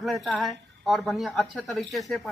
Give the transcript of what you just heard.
लेता है और बढ़िया अच्छे तरीके से।